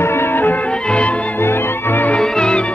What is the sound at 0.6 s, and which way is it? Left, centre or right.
Music, left.